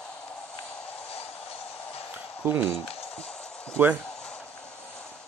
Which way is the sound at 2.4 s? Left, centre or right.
Right.